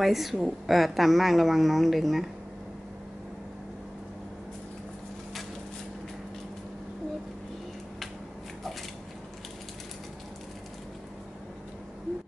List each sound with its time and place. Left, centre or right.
0.0 s speech: centre